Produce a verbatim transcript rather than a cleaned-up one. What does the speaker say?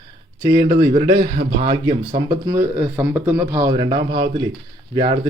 ചെയ്യേണ്ടത് ഇവരുടെ ഭാഗ്യം സമ്പത്ത് സമ്പത്തെന്ന ഭാവം രണ്ടാം ഭാവത്തിൽ വ്യാഴത്തിന്.